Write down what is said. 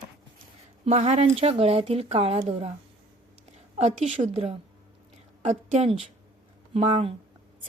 महारांच्या गळ्यातील काळा दोरा. अतिशूद्र, अत्यंज, मांग.